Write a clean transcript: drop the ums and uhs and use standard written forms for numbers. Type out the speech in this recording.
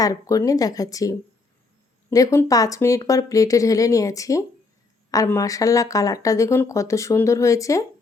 Serve করে নিয়ে দেখাচ্ছি। দেখুন 5 মিনিট পর প্লেটে ঢেলে নিয়েছি। আর মাশাআল্লাহ কালারটা দেখুন কত সুন্দর হয়েছে।